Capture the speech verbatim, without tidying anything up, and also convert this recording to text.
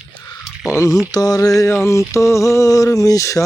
অন্তরে অন্তর মিশা।